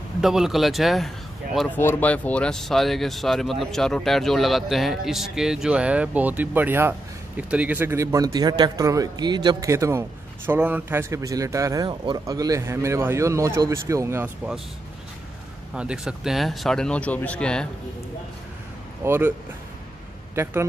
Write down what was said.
Double clutch है और 4x4 है सारे के सारे, मतलब चारों टायर जोड़ लगाते हैं इसके जो है। बहुत ही बढ़िया एक तरीके से ग्रिप बनती है ट्रैक्टर की जब खेत में हो। 16 9 28 के पिछले टायर है और अगले हैं मेरे भाइयों 9 24 के होंगे आसपास। हाँ देख सकते हैं 9.5 24 के हैं। और ट्रैक्टर।